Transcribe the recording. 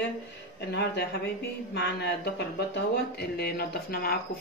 النهارده يا حبايبي معانا الدكر البط اهوت اللي نضفناه معاكم.